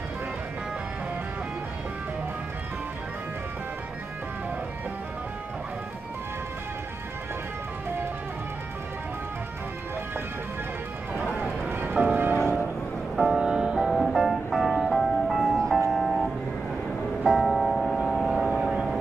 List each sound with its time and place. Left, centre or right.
11.7 s music: right
13.2 s music: centre
13.9 s music: centre
18.0 s a sound: centre
18.4 s vehicle: centre